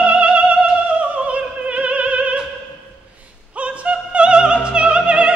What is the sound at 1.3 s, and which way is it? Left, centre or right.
Opera, right.